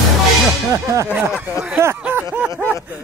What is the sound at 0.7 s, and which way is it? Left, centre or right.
Speech, right.